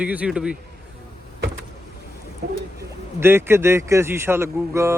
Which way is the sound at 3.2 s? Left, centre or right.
Centre.